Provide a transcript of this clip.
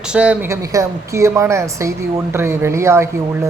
மிக மிக முக்கியமான செய்தி ஒன்று வெளியாகி உள்ளது.